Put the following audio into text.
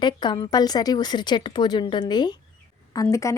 అంటే కంపల్సరీ ఉసిరి చెట్టు పూజ ఉంటుంది. అందుకని.